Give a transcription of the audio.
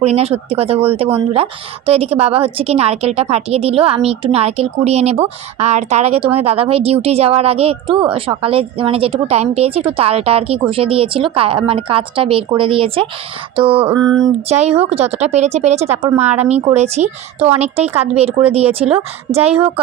করি না সত্যি কথা বলতে বন্ধুরা। তো এদিকে বাবা হচ্ছে কি নারকেলটা ফাটিয়ে দিল, আমি একটু নারকেল কুড়িয়ে নেব। আর তার আগে তোমাদের দাদাভাই ডিউটি যাওয়ার আগে একটু সকালে মানে যেটুকু টাইম পেয়েছি একটু তালটা আর কি ঘষে দিয়েছিল, মানে কাজটা বের করে দিয়েছে। তো যাই হোক, যতটা পেরেছে পেরেছে, তারপর মা আর আমি করেছি, তো অনেকটাই কাজ বের করে দিয়েছিল। যাই হোক।